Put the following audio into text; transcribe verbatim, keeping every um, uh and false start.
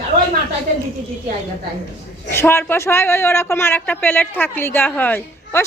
ওই মাথায় দিতে দিতে আইগা তাই। সর্পস হয় ওই ওরকম আর একটা প্লেট থাকলি গা হয়। ওই।